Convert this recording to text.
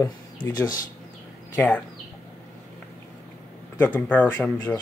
You just can't. The comparison